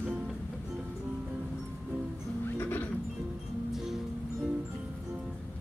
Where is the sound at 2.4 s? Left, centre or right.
Left.